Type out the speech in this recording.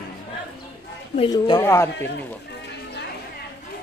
ไม่รู้ เจ้าอ่านเป็นอยู่บ่?